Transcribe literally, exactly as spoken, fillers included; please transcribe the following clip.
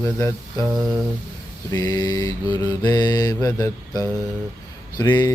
Datta, Shri Gurudev Datta, Shri.